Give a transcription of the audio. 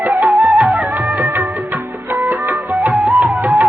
(no speech)